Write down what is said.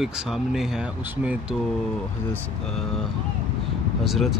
एक सामने है, उसमें तो हज़रत।